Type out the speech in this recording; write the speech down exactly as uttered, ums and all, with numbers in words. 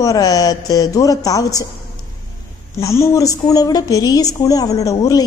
போற தூரம் தாவுச்சு. நம்ம ஊர் ஸ்கூலை விட பெரிய ஸ்கூலு அவளோட ஊர்ல.